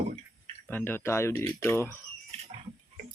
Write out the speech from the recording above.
Pandaw tayo dito.